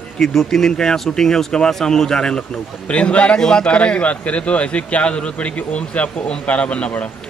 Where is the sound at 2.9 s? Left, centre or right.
Left.